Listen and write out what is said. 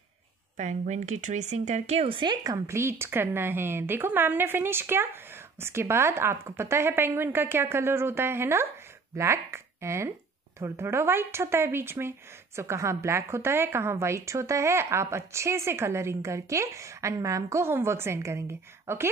Penguin की tracing करके उसे कंप्लीट करना है। देखो मैम ने फिनिश किया। उसके बाद आपको पता है पेंगुइन का क्या कलर होता है, है ना? ब्लैक एंड थोड़ा थोड़ा वाइट होता है बीच में। सो कहाँ ब्लैक होता है, कहाँ वाइट होता है, आप अच्छे से कलरिंग करके एंड मैम को होमवर्क सेंड करेंगे। ओके।